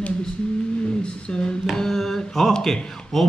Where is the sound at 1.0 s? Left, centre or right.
Left.